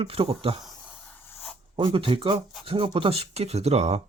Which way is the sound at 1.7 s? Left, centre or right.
Right.